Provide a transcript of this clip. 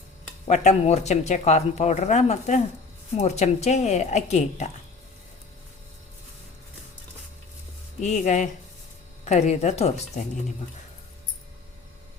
ಒಟ್ಟು 3 ಚಮಚ ಕಾರ್ನ್ ಪೌಡ್ರ ಮತ್ತು 3 ಚಮಚ ಅಕ್ಕಿ ಹಿಟ್ಟು. ಈಗ ಕರಿದ ತೋರಿಸ್ತೇನೆ ನಿಮಗೆ.